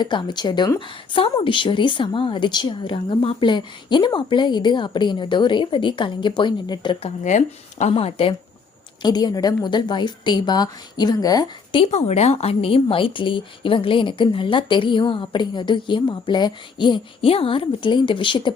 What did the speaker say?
காமிச்சதும் சாமுண்டீஸ்வரி சமா அதிர்ச்சி ஆகுறாங்க. மாப்பிள்ள என்ன மாப்பிள்ள இது அப்படின்னதும் ரேவதி கலங்கி போய் நின்றுட்டு இருக்காங்க. ஆமா அத்தை, இது என்னோட முதல் வைஃப் தீபா, இவங்க தீபாவோட அண்ணி மைத்லி, இவங்களே எனக்கு நல்லா தெரியும் அப்படிங்கிறது. ஏன் மாப்பிள்ள ஏன் ஆரம்பத்தில் இந்த விஷயத்தை